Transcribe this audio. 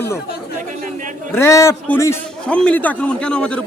RAB police সম্মিলিত আক্রমণ কেন আমাদের?